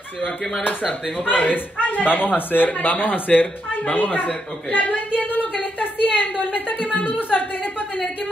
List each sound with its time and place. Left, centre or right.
1.1 s a woman's voice: left